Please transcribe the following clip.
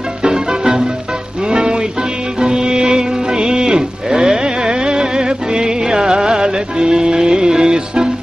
Μου έχει γίνει εφιάλτης.